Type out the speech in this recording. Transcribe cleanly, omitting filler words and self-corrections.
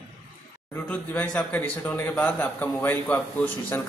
Bluetooth device आपका reset होने के बाद आपका मोबाइल को आपको स्विच ऑन।